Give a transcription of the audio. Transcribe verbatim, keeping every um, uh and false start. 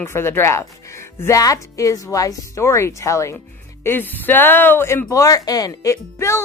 For the draft. That is why storytelling is so important. It builds